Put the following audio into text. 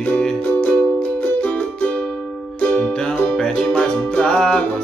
Então pede mais um trago.